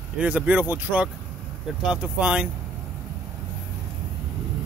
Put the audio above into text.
It is a beautiful truck. They're tough to find.